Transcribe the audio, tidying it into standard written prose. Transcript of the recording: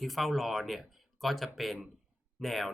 ที่เฝ้ารอเนี่ยก็จะเป็น แนว